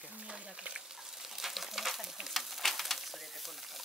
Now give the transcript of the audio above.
匂いだけ。その下に。連れてこなかった。